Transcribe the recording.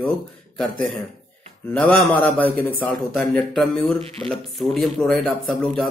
करते हैं। नवा हमारा बायोकेमिक साल्ट होता है नेट्रम म्यूर, मतलब सोडियम क्लोराइड, आप सब लोग जानते।